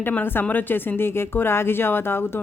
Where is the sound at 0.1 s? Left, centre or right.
Left.